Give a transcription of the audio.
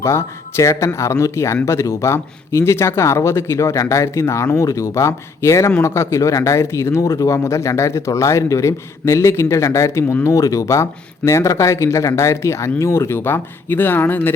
ചേട്ടൻ 650 രൂപ. ഇഞ്ചിച്ചാക്ക് 60 കിലോ 2400 രൂപ. ഏലം ഉണക്ക കിലോ 2200 രൂപ മുതൽ 2900 രൂപ വരെയും. നെല്ല് കിൻഡൽ 2300 രൂപ. നേന്ത്രക്കായ കിൻഡൽ 2500 രൂപ. ഇതാണ് ഇന്ന്.